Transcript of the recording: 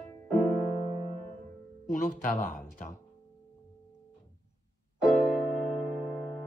Un'ottava alta.